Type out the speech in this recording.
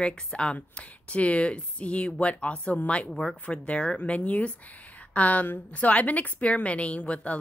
To see what also might work for their menus. So I've been experimenting with a